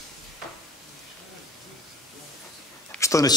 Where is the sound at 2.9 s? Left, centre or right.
Centre.